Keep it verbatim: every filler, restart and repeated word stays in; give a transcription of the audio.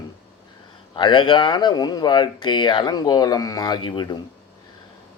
அழகான உன் வாழ்க்கை அலங்கோலம் ஆகிவிடும்.